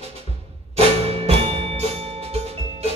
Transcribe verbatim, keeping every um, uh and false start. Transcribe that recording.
(no speech)